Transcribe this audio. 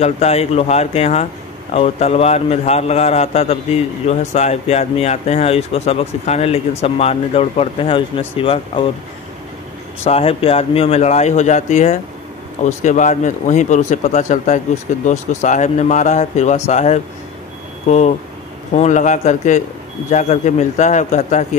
निकलता है एक लोहार के यहाँ और तलवार में धार लगा रहा था, तब भी जो है साहेब के आदमी आते हैं और इसको सबक सिखाने, लेकिन सब मारने दौड़ पड़ते हैं और इसमें शिवा और साहेब के आदमियों में लड़ाई हो जाती है। और उसके बाद में वहीं पर उसे पता चलता है कि उसके दोस्त को साहेब ने मारा है। फिर वह साहेब को फ़ोन लगा करके जा करके मिलता है और कहता है कि।